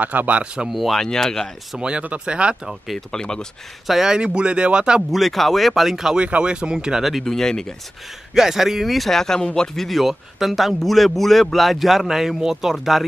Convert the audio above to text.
Kabar semuanya, guys? Semuanya tetap sehat? Oke, itu paling bagus. Saya ini bule dewata, bule KW, paling KW KW semungkin ada di dunia ini, guys. Guys, hari ini saya akan membuat video tentang bule-bule belajar naik motor dari